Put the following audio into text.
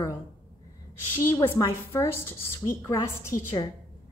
She was my first sweetgrass teacher.